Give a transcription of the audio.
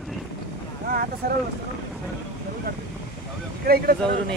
हा, आता सरळ सरळ सरळ काढ. इकडे इकडे. तुझ्यावरून.